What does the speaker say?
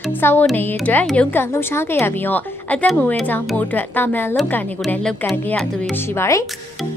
စားဝတ်နေရေးအတွက်ရုန်းကန်လှုပ်ရှားခဲ့ရပြီးတော့အသက်မွေးကြောင်းမှုအတွက်တာမန်လုပ်ကိုင်တွေကိုလည်းလုပ်ကိုင်ခဲ့ရသူတွေရှိပါတယ်။